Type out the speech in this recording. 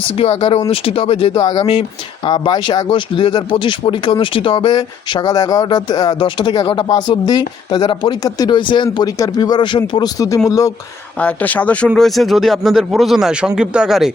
আকারে অনুষ্ঠিত হবে। যেহেতু আগামী 22 আগস্ট 2025 পরীক্ষা অনুষ্ঠিত হবে সকাল 10টা থেকে 11টা 5 অবধি। তাই যারা পরীক্ষার্থী রয়েছেন, পরীক্ষার প্রিপারেশন প্রস্তুতিমূলক একটা সাজেশন রয়েছে, যদি আপনাদের প্রয়োজন হয় সংক্ষিপ্ত আকারে।